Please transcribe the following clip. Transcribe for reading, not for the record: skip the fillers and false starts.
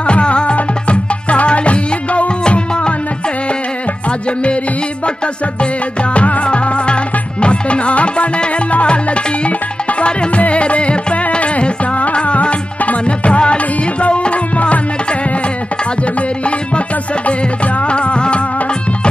काली गऊ मान के आज मेरी बकस दे जान। मत ना बने लालची कर मेरे पहचान, मन काली गऊ मान के आज मेरी बकस दे जान।